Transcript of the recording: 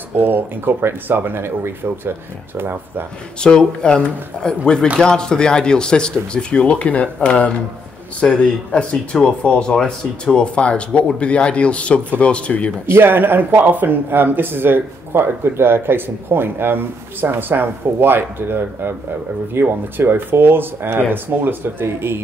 Or incorporate the sub and then it will refilter to allow for that. So with regards to the ideal systems, if you're looking at say the SC204s or SC205s, what would be the ideal sub for those two units? Yeah, and quite often, this is quite a good case in point. Sound and Sound, Paul White did a review on the 204s, the smallest of the E.